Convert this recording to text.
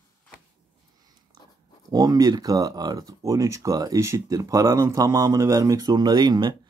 11K artı 13K eşittir. Paranın tamamını vermek zorunda değil mi?